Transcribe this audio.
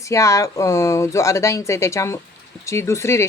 ह्या जो अर्धा इंच आहे त्याच्याची दुसरी रेष.